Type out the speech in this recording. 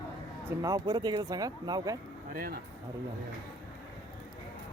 नाव परत एकदा सांगा, नाव काय? हरियाणा. हरियाणा.